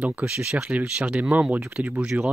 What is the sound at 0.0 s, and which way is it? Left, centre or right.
Speech, right.